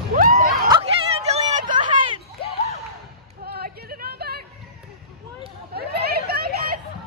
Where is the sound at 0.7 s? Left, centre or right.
Centre.